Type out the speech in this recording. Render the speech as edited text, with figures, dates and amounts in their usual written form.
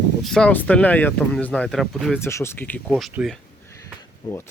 От все остальне я там не знаю, треба подивитися, що скільки коштує. От.